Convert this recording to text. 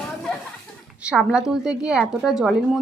শাপলা তুলতে গিয়ে এতটা জলের মধ্যে।